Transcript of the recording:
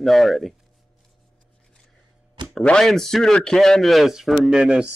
Already. Ryan Suter canvas for Minnesota.